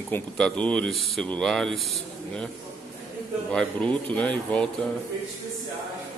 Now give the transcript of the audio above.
Computadores, celulares, né? Vai bruto, né? E volta.